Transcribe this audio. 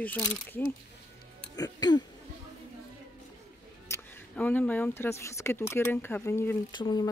Piżamki. A one mają teraz wszystkie długie rękawy. Nie wiem, czemu nie ma.